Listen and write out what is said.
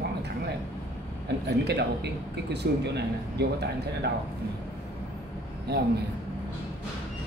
Ngón này thẳng lên, anh ịnh cái đầu cái xương chỗ này nè vô cái tay anh thấy nó đau, thấy không nè.